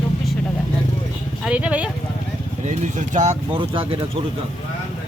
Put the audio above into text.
2400 টাকা। আর এটা ভাইয়া? এটা ইলিশের চাক, বড় চাক, এটা ছোট চাক।